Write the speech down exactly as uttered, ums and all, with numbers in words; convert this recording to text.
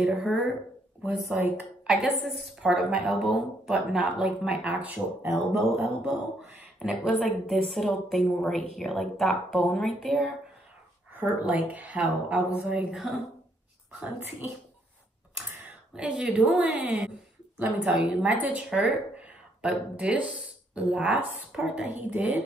It hurt was like, I guess this is part of my elbow, but not like my actual elbow elbow. And it was like this little thing right here, like that bone right there hurt like hell. I was like, huh, hunty, what is you doing? Let me tell you, my ditch hurt, but this last part that he did,